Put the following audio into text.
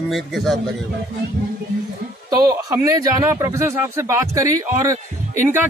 उम्मीद के साथ लगे हुए। तो हमने जाना, प्रोफेसर साहब से बात करी और इनका।